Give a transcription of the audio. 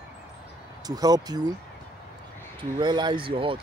To help you to realize your what?